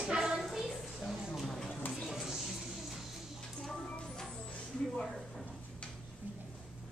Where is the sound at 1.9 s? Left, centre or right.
Centre.